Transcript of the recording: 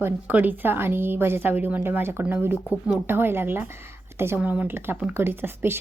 पण कढीचा आणि भज्याचा व्हिडिओ म्हणजे माझ्याकडनं व्हिडिओ खूप मोठा व्हायला लागला, त्याच्यामुळे म्हटलं की आपण कढीचा स्पेशल.